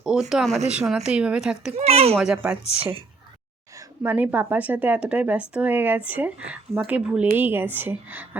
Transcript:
ও তো আমাদের সোনা তো এইভাবে থাকতে খুব মজা পাচ্ছে, মানে পাপার সাথে এতটাই ব্যস্ত হয়ে গেছে, আমাকে ভুলেই গেছে।